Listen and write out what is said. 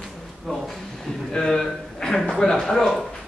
Bon. Voilà. Alors,